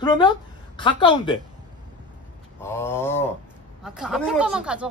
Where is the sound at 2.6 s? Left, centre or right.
Centre.